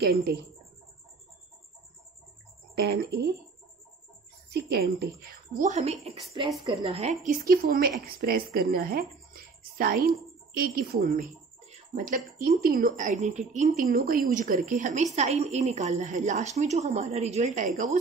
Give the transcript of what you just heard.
A, tan A secant A, वो हमें express करना है। किसकी फॉर्म में एक्सप्रेस करना है? साइन ए की फॉर्म में। मतलब इन तीनों आइडेंटिटी, इन तीनों का यूज करके हमें साइन ए निकालना है। लास्ट में जो हमारा रिजल्ट आएगा वो।